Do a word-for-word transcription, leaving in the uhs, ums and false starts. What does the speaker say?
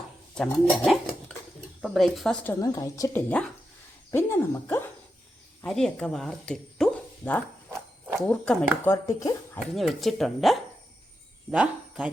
ചമ്മന്തിയാണേ. അപ്പോൾ ബ്രേക്ക്ഫാസ്റ്റ് ഒന്നും കഴിച്ചിട്ടില്ല. പിന്നെ നമുക്ക് അരിയൊക്കെ വാർത്തിട്ടു. ഇതാ കൂർക്ക മെഴുക്കുവരട്ടിക്ക് അരിഞ്ഞ് വെച്ചിട്ടുണ്ട്. ഇതാ.